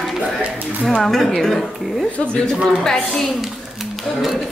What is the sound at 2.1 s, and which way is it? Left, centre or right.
Speech, centre.